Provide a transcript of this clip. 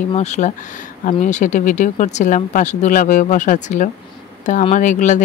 মশলা, আমিও সেটা ভিডিও করছিলাম, পাশে দুলাভাইও বসা ছিল। তো আমার এগুলো।